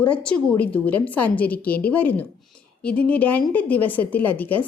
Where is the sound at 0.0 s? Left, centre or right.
Centre.